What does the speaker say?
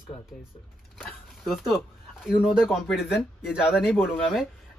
का आता है सर। दोस्तों you know the comparison, ये ज़्यादा नहीं बोलूंगा मैं।